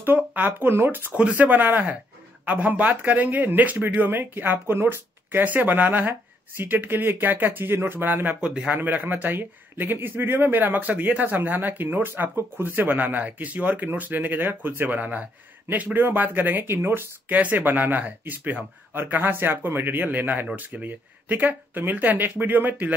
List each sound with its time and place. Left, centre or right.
0.0 s speech: right
8.4 s a man's voice: centre
8.7 s speech: right
17.3 s speech: right